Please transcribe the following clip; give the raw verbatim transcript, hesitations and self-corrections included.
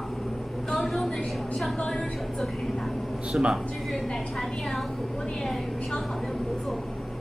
我高中的时候，上高中的时候就开始打工。是吗？就是奶茶店啊、火锅店、什么烧烤店我都做过。